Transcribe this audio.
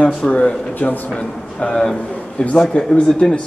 Now for a gentleman, it was a dinner.